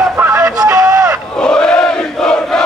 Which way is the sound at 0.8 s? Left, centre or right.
Right.